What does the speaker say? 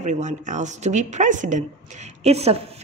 Everyone else to be president. It's a